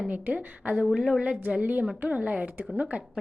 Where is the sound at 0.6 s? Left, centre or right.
Right.